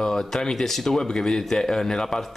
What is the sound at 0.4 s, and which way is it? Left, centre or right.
Speech, centre.